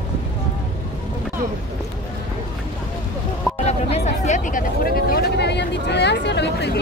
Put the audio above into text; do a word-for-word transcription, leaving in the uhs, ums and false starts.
La promesa asiática, te juro que todo lo que me habían dicho de Asia lo he visto hoy día.